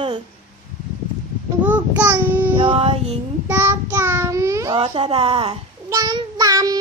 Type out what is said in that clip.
บูกัง ยอหญิง ตอกำ ดอชฎา ดำบัม